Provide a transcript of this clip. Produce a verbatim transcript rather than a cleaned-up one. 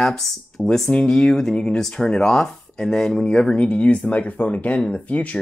Apps listening to you, then you can just turn it off. And then when you ever need to use the microphone again in the future,